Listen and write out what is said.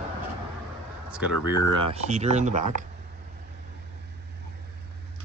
It's got a rear heater in the back.